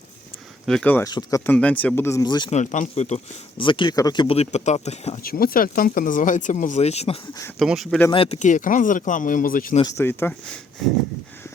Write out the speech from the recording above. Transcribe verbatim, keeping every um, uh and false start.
Вже казав, якщо така тенденція буде з музичною альтанкою, то за кілька років будуть питати, а чому ця альтанка називається музична? Тому що біля неї такий екран з рекламою музичною стоїть, та?